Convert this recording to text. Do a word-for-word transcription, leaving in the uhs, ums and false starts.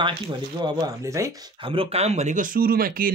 बाँकी भनेको अब हामीले चाहिँ हाम्रो काम भनेको सुरुमा के।